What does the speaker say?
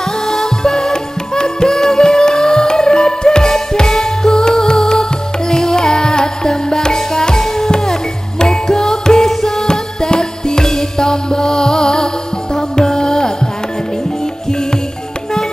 Gawe lara dadaku liwat tembang kangen, muga bisa dadi tombo tombo kangen iki.